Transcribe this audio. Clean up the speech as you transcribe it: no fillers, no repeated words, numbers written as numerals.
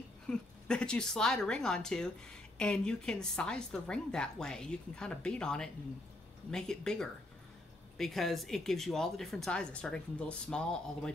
That you slide a ring onto, and you can size the ring that way. You can kind of beat on it and make it bigger because it gives you all the different sizes, starting from little small all the way